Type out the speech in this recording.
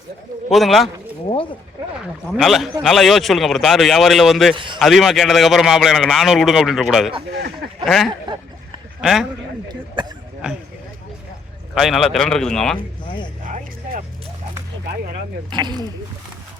போதுங்களா? நல்லா நல்லா யோசிச்சு சொல்லுங்க. அப்புறம் தாறு வியாபாரியில் வந்து அதிகமாக கேட்டதுக்கப்புறம் மாப்பிள்ளை எனக்கு 400 கொடுங்க அப்படின்ற கூடாது. ஆ? ஆ? காய் நல்லா திரண்டு இருக்குதுங்க மாமா.